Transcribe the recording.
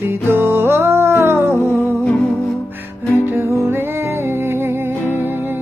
දෝ වැටහුනේ.